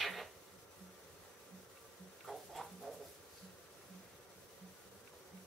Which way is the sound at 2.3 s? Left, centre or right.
Centre.